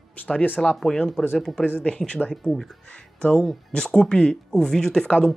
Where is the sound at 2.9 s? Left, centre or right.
Left.